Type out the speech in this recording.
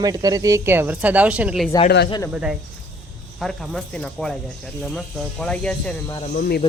Comment કરી હતી કે વરસાદ આવશે ને એટલે ઝાડવા છે ને બધા હરખા મસ્તીના કોળાઈ જશે, એટલે મસ્ત કોળાઈ ગયા છે. અને મારા મમ્મી.